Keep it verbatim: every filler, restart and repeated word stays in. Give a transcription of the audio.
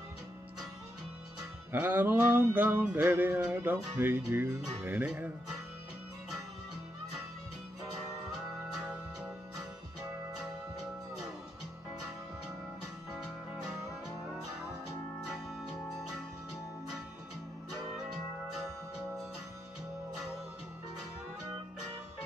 I'm long gone, Daddy, I don't need you anyhow.